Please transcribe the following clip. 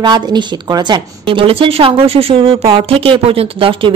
Ra'ad নিশ্চিত করেছেন। তিনি বলেছেন, সংঘর্ষ শুরুর পর থেকে এ পর্যন্ত 10টির।